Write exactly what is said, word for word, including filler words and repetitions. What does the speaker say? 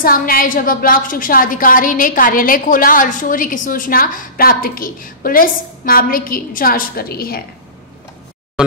सामने आई जब ब्लॉक शिक्षा अधिकारी ने कार्यालय खोला और चोरी की सूचना प्राप्त की। पुलिस मामले की जांच कर रही है।